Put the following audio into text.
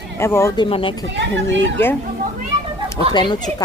Evo ovde ima neke knjige. Okrenut ću.